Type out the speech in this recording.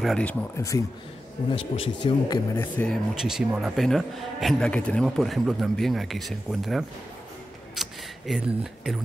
Realismo. En fin, una exposición que merece muchísimo la pena, en la que tenemos, por ejemplo, también aquí se encuentra el